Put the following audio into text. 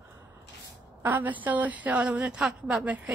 I have a solo show and I want to talk about my